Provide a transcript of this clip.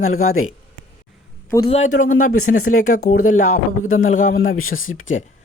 നൽകാതെ പുതുതായി തുടങ്ങുന്ന ബിസിനസ്സിലേക്ക് കൂടുതൽ ലാഭവിഹിതം നൽകാമെന്ന് വിശ്വസിപ്പിച്ച്.